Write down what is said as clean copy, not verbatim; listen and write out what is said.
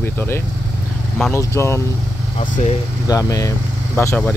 ভিতরে মানুষজন আছে, গ্রামে বাসাবাড়ি।